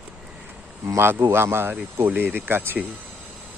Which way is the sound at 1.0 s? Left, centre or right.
Right.